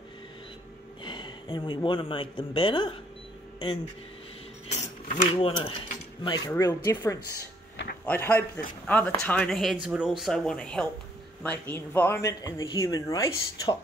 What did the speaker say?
And we want to make them better, and we want to make a real difference. I'd hope that other tonerheads would also want to help make the environment and the human race top